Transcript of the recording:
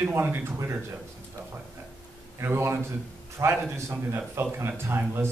Didn't want to do Twitter jokes and stuff like that. You know, we wanted to try to do something that felt kind of timeless.